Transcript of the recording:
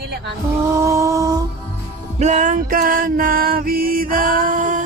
Oh, blanca Navidad.